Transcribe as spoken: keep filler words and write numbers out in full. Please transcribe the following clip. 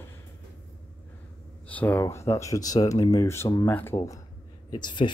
So that should certainly move some metal. It's fifty.